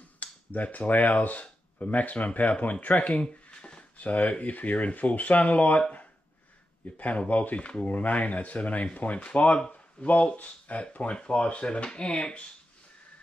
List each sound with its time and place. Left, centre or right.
0.2 s speech: left
3.1 s a sound: left
4.0 s speech: left